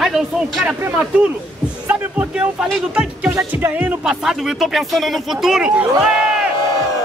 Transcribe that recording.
Mas eu sou um cara prematuro. Sabe por que eu falei do tanque que eu já te ganhei no passado e tô pensando no futuro? Aê!